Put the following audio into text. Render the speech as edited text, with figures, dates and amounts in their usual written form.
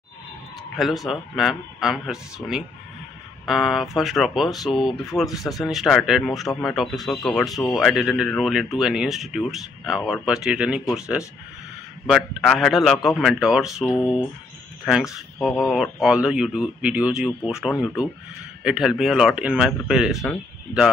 Hello sir, ma'am, I'm Harshit Soni, first dropper. So before the session started, most of my topics were covered, so I didn't enroll into any institutes or purchase any courses. But I had a luck of mentors, so thanks for all the YouTube videos you post on YouTube. It helped me a lot in my preparation. The